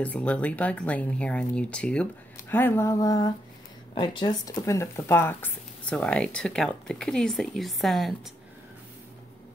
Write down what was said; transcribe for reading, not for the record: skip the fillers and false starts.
Is Lilybug Lane here on YouTube. Hi, Lala. I just opened up the box, so I took out the goodies that you sent.